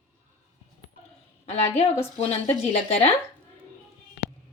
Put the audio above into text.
అలాగే ఒక స్పూన్ అంత జీలకర్ర.